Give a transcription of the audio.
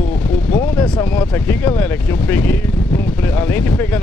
O bom dessa moto aqui, galera, é que eu peguei, além de pegar